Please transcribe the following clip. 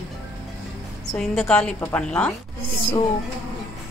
So இந்த கால் இப்போ பண்ணலாம். ஸோ.